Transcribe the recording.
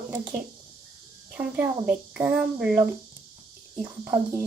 이렇게 평평하고 매끈한 블럭 2 곱하기.